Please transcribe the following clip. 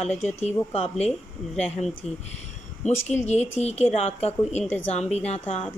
हालत जो थी वो काबिल रहम थी। मुश्किल ये थी कि रात का कोई इंतज़ाम भी ना था।